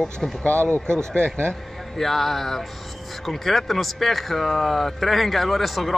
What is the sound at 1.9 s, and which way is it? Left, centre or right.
A man's voice, centre.